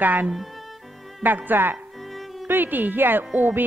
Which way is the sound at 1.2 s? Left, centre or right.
Right.